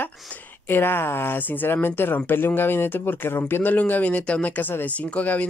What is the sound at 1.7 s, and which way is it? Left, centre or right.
Speech, left.